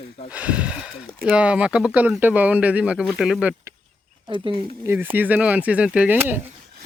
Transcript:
Yeah, మక్క బుక్కలు ఉంటే బాగుండేది, మక్క బుట్టలు. But I think ఇది సీజన్ అన్ సీజన్ తెలియని.